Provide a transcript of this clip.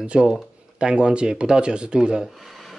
做单关节不到90度的。